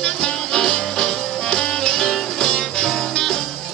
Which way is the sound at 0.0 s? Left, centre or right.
Centre.